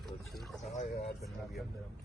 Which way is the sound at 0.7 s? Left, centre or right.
Left.